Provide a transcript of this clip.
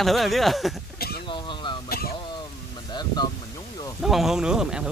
Ăn thử là biết rồi. Nó ngon hơn là mình bỏ, mình để tôm mình nhúng vô. Nó ngon hơn nữa, mình ăn thử.